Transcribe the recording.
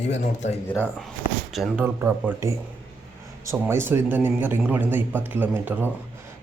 ನೀವೇ ನೋಡ್ತಾ ಇದ್ದೀರಾ, general property. So ಮೈಸೂರಿಂದ ನಿಮಗೆ ರಿಂಗ್ ರೋಡಿಂದ 20 ಕಿಲೋಮೀಟರು.